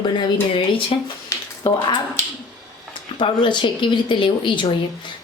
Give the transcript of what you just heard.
બનાવીને રેડી છે. તો આ પાવડર છે કેવી રીતે લેવું એ જોઈએ.